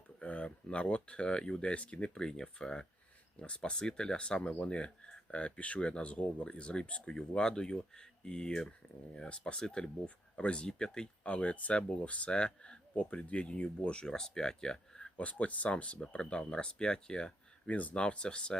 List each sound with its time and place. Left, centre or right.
0.2 s speech: left
1.7 s speech: left
7.2 s speech: centre
11.3 s speech: left
12.3 s speech: left
13.0 s speech: left; by 15.1 s centre
15.2 s speech: left
17.7 s speech: left
17.9 s speech: left